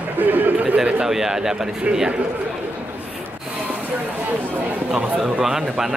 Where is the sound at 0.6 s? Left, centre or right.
Centre.